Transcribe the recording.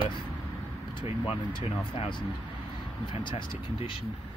Between 1,000 and 2,500 in fantastic condition.